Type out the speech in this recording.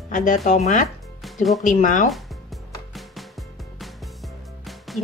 Ada tomat, jeruk limau.